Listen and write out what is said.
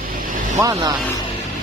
Mana?